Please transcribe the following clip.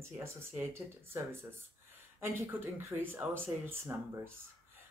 Associated services, and we could increase our sales numbers.